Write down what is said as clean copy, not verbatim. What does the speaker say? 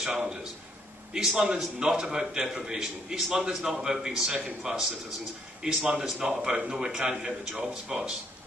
Challenges. East London's not about deprivation. East London's not about being second-class citizens. East London's not about, no, we can't get the jobs, boss.